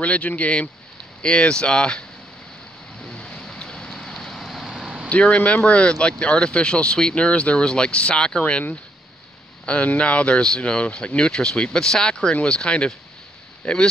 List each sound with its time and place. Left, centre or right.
0.0 s speech: left
3.1 s vehicle: centre
5.1 s speech: left